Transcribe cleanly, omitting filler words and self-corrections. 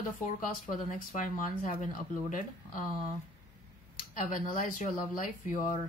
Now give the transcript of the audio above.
The forecast for the next 5 months have been uploaded. I've analyzed your love life, your